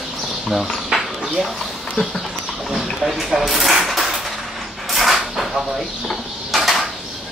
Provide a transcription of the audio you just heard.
No. Yeah. Por ahí.